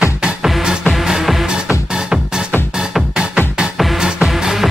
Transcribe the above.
(no speech)